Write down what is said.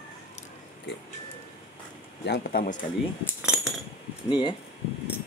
Okey. Yang pertama sekali ni.